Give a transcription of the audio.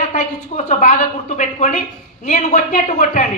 తగ్గించుకోవచ్చు బాగా గుర్తు పెట్టుకోండి. నేను కొట్టినట్టు కొట్టండి.